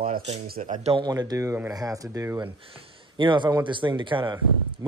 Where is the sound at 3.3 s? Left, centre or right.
Right.